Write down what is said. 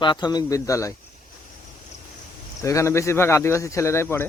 প্রাথমিক বিদ্যালয়। তো এখানে বেশিরভাগ আদিবাসী ছেলেরাই পড়ে।